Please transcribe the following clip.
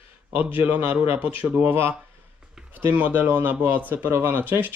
Oddzielona rura podsiodłowa. W tym modelu ona była odseparowana częściowo.